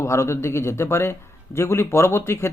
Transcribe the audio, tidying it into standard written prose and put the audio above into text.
ভারতের দিকে যেতে পারে, যেগুলি পরবর্তী ক্ষেত্রে।